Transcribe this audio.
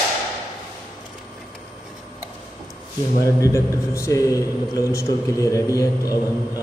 ये हमारा डिडक्टर फिर से मतलब इंस्टॉल के लिए रेडी है। तो अब हम